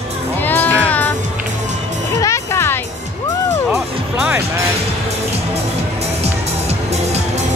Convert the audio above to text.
Yeah. Look at that guy. Woo! Oh, he's flying, man.